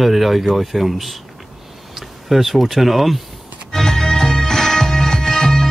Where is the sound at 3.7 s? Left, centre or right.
Centre.